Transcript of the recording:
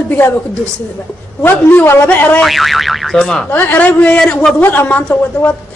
Qalbigaaba ku doogsadaba. Wadni waa laba eray. Soo maa? Laba eray weeyaan. Wadwad amaanta wadwad.